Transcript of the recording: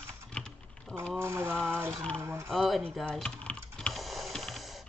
Oh my god, there's another one. Oh, and he dies.